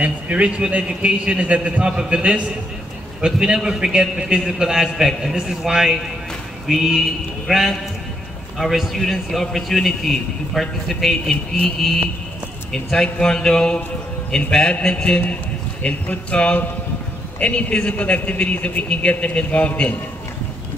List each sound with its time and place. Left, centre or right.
0.0 s a man's voice: right; by 15.1 s centre
15.8 s a man's voice: left